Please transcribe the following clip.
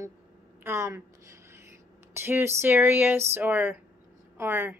Too serious or.